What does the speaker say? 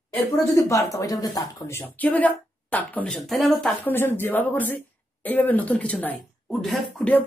এরপরে যদি বাড়তাম, এটা হবে থার্ড কন্ডিশন। কি হবে? Third condition. তাহলে আমরা থার্ড কন্ডিশন যেভাবে করছি এইভাবে নতুন কিছু নাই। Would have, could have.